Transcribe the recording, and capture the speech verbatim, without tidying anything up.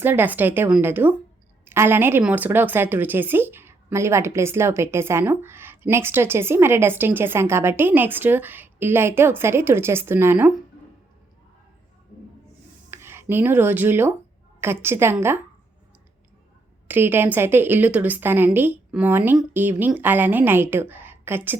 Dust అయితే ఉండదు. అలానే రిమోట్స్ కూడా ఒకసారి తుడిచేసి మళ్ళీ వాటి ప్లేస్లో పెట్టేశాను. నెక్స్ట్ వచ్చేసి మరి డస్టింగ్ చేశాం కాబట్టి నెక్స్ట్ ఇల్లు అయితే ఒకసారి తుడిచేస్తున్నాను. నేను రోజులో ఖచ్చితంగా త్రీ టైమ్స్ అయితే ఇల్లు తుడుస్తానండి. మార్నింగ్, ఈవినింగ్, అలానే నైట్ ఖచ్చితంగా.